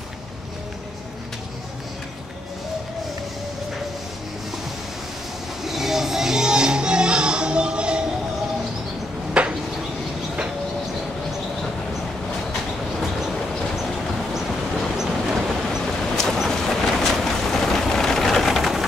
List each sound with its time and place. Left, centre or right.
5.6 s music: centre
9.4 s a sound: centre
15.0 s train: centre
15.8 s vehicle: centre